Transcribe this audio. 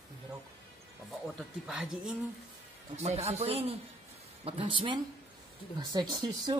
Ini rokok. Baba otot ti Pak Haji ini. Makang apa ini? Makang semen? Tidak seksi su.